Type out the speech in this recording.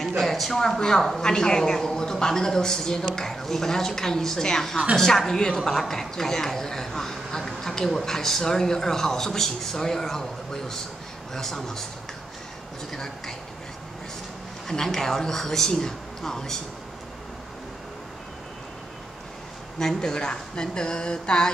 对，千万不要！啊，你看我都把那个都时间都改了，我本来要去看医生，这样哈，下个月都把它改改改的，哎，他给我排12月2号，我说不行，12月2号我有事，我要上老师的课，我就给他改，很难改哦，那个和信啊，和信，难得啦，难得大家。